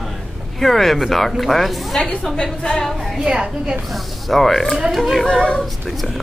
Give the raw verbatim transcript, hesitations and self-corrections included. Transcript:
Here I am in art class. Can I get some paper towels? Yeah, go get some. Sorry I have to deal with this. These are.